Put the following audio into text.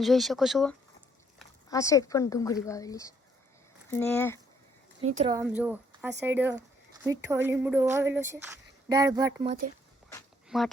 જોઈ શકો છો, આ સાઈડ પણ ડુંગળી વાવેલી છે. અને મિત્રો, આમ જુઓ, આ સાઈડ મીઠો લીમડો વાવેલો છે દાળ ભાત માટે.